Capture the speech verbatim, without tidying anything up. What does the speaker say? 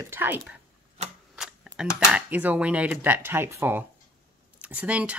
Of tape. And that is all we needed that tape for. So then